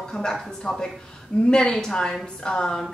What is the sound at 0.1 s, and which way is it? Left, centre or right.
A woman's voice, centre.